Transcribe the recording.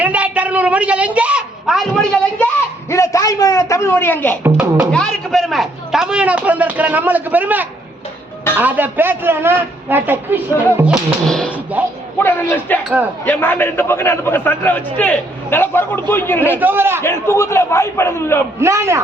2600 மொழிகள் எங்க? 6 மொழிகள் எங்க? இத தாய்மொழி தமிழ் மொழி எங்க? யாருக்கு பெருமை? தமிழ பிறந்திருக்கிற நம்மளுக்கு பெருமை. அத பேசலன்னா கூட வச்சுட்டேன். என் மாமியார் இந்த பக்கம் நான் அந்த பக்கம் சண்டை வச்சுட்டு நல்லா குறை கொடு தூங்கிக்கிறேன். நீ தூங்குற. எனக்கு தூக்கத்துல வாய் படுது. நானா?